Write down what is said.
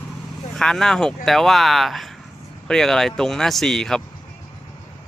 คานหน้า 6 แต่ว่า เขาเรียกอะไรตรงหน้า 4 ครับ